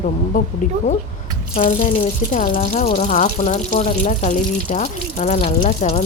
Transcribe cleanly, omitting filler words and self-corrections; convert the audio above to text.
ரொம்ப பிடிக்கும். மருதாணி வச்சுட்டு அழகாக ஒரு half an hour கூட இல்லை கழுவிட்டா. ஆனால் நல்லா செவந்து.